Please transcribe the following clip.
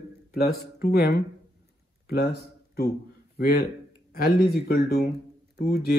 Plus 2m plus 2, where L is equal to 2j.